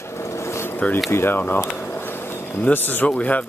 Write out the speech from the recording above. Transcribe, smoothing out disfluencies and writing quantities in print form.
30 feet, I don't know. And this is what we have.